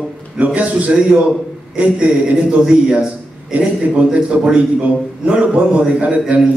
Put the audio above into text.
Lo que ha sucedido en estos días, en este contexto político, no lo podemos dejar de analizar.